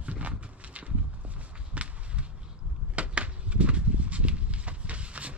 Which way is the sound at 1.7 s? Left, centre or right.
Right.